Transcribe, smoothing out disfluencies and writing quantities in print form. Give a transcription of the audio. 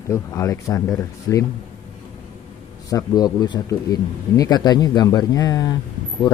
Tuh Alexander Slim sub 21 in. Ini katanya gambarnya kurang.